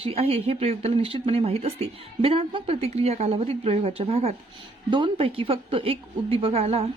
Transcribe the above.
आहे हे प्रयोक्त्याला निश्चितपणे माहीत असते. भेदनात्मक प्रतिक्रिया कालावधीत प्रयोगाच्या भागात दोनपैकी फक्त एक उद्दीपकाला.